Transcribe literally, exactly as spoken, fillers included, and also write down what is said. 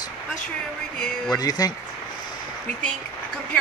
Mushroom review. What do you think? We think compared.